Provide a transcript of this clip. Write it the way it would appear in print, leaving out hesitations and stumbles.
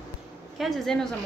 Quer dizer, meus amores,